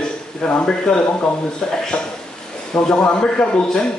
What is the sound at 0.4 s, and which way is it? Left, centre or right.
A man's voice, left.